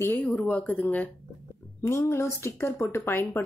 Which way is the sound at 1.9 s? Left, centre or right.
Left.